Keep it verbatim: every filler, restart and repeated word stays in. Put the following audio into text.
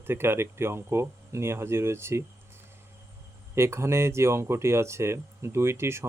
থেকে আরেকটি অঙ্ক নিয়ে হাজির হয়েছি। এখানে যে অঙ্কটি আছে, দুইটি।